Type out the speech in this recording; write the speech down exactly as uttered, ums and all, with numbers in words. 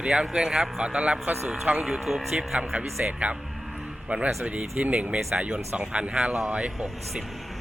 สดีครับเพื่อนครับ ขอต้อนรับเข้าสู่ช่อง YouTube ชีพทำคำวิเศษครับ วันพฤหัสบดีที่ หนึ่ง เมษายน สองพันห้าร้อยหกสิบ